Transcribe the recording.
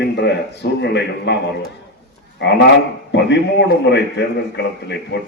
என்ற சூழ்நிலைகள்லாம் வரும். ஆனால் 13 முறை தேர்தல் களத்திலே போட்டி.